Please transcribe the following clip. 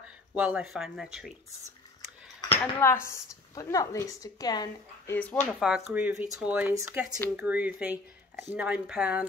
while they find their treats. And last but not least again is one of our Groovy toys, Getting Groovy, at £9.